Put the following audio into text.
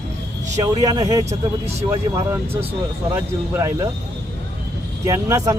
शौर्यानं हे छत्रपती शिवाजी महाराजांचं स्वराज्य उभं राहिलं. त्यांना.